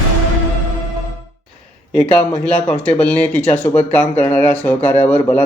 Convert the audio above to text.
एका महिला कॉन्स्टेबलने तिच्यासोबत काम करणाऱ्या सहकाऱ्यावर.